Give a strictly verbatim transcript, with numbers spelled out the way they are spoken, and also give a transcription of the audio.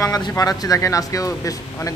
বাংলাদেশে পাঠাচ্ছি। দেখেন আজকেও বেশ অনেক।